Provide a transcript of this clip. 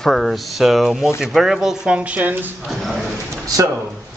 First, so multivariable functions. So